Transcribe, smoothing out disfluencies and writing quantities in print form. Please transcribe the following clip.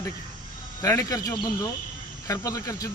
ಧರಣಿ ಖರ್ಚು ಬಂದು ಕರಪತ್ರ ಖರ್ಚು.